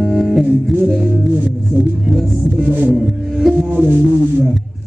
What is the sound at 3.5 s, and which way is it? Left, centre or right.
Speech, right.